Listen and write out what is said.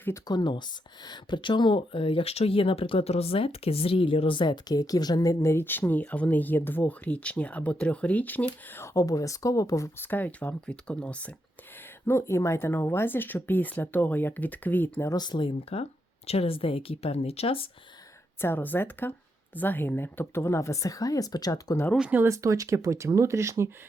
Квітконос. Причому, якщо є, наприклад, розетки, зрілі розетки, які вже не річні, а вони є двохрічні або трьохрічні, обов'язково повипускають вам квітконоси. Ну і майте на увазі, що після того, як відквітне рослинка, через деякий певний час ця розетка загине. Тобто вона висихає спочатку наружні листочки, потім внутрішні.